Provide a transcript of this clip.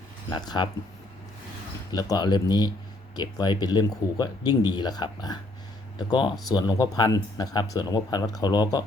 นะครับ แล้วก็เล่มนี้เก็บไว้เป็นเล่มครูก็ยิ่งดีละครับ แล้วก็ส่วนหลวงพ่อพันนะครับ ส่วนหลวงพ่อพันวัดเขาล้อก็